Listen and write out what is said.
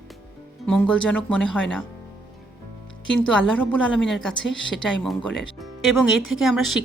মঙ্গলজনক মনে হয় না, কিন্তু আল্লাহ রাব্বুল আলামিনের কাছে সেটাই মঙ্গলের। এবং এ থেকে আমরা